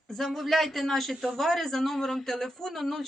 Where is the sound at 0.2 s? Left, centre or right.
Centre.